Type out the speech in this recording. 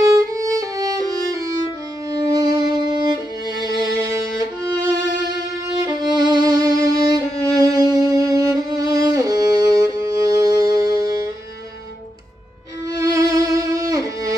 (no speech)